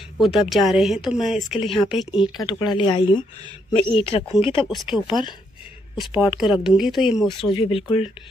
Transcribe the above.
वो दब जा रहे हैं। तो मैं इसके लिए यहाँ पे एक ईंट का टुकड़ा ले आई हूँ। मैं ईंट रखूँगी तब उसके ऊपर उस पॉट को रख दूँगी, तो ये मॉस रोज भी बिल्कुल।